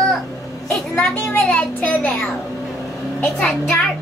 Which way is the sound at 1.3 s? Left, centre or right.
Left.